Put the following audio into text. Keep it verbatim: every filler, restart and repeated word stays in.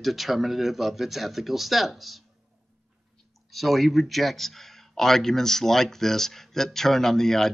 Determinative of its ethical status. So he rejects arguments like this that turn on the idea.